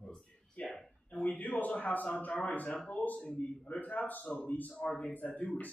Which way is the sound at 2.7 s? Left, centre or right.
Left.